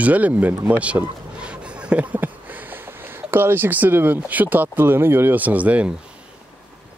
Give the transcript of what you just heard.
Güzelim benim maşallah. Karışık sürümün şu tatlılığını görüyorsunuz değil mi?